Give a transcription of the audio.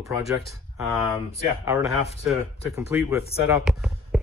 Project. So yeah, hour and a half to complete with setup.